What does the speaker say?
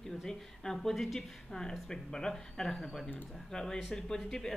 त्यो चाहिँ पोजिटिभ एस्पेक्टबाट राख्नुपर्ने हुन्छ। र अब यसरी पोजिटिभ।